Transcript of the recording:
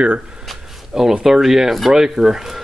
Here on a 30 amp breaker.